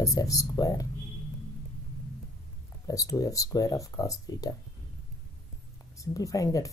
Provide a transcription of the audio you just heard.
Plus f square plus 2f square of cos theta. Simplifying that.